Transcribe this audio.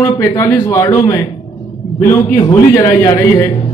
45 वार्डों में बिलों की होली जलाई जा रही है।